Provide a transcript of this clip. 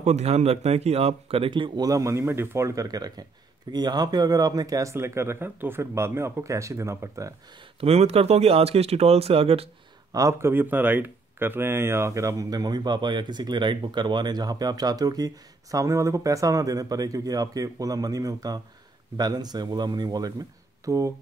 आपको ध्यान रखना है कि आप करेक्टली ओला मनी में डिफ़ॉल्ट करके रखें, क्योंकि यहाँ पे अगर आपने कैश सेलेक्ट कर रखा है तो फिर बाद में आपको कैश ही देना पड़ता है। तो मैं उम्मीद करता हूँ कि आज के इस ट्यूटोरियल से अगर आप कभी अपना राइड कर रहे हैं या अगर आप अपने मम्मी पापा या किसी के लिए राइड बुक करवा रहे हैं जहाँ पे आप चाहते हो कि सामने वाले को पैसा ना देने पड़े क्योंकि आपके ओला मनी में उतना बैलेंस है ओला मनी वॉलेट में, तो।